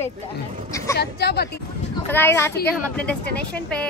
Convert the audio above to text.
तो गाइस आ चुके हैं हम अपने डेस्टिनेशन पे।